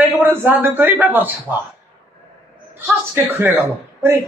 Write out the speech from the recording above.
একেবারে জাদুকরি ব্যাপার স্যাপার, আজকে খুলে গেল।